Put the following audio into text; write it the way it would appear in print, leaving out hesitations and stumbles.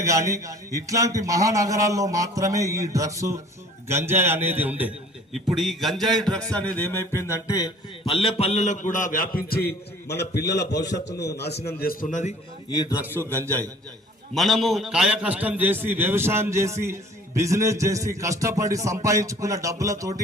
కానీ ఇట్లాంటి మహానగరాల్లో మాత్రమే ఈ డ్రగ్స్, గంజాయి అనేది ఉండే. ఇప్పుడు ఈ గంజాయి డ్రగ్స్ అనేది ఏమైపోయిందంటే పల్లె పల్లెలకు కూడా వ్యాపించి మన పిల్లల భవిష్యత్తును నాశనం చేస్తున్నది ఈ డ్రగ్స్, గంజాయి. మనము కాయ కష్టం చేసి, వ్యవసాయం చేసి, బిజినెస్ చేసి, కష్టపడి సంపాదించుకున్న డబ్బులతోటి.